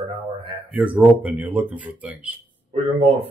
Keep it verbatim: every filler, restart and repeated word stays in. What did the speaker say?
An hour and a half. You're groping. You're looking for things. We've been going.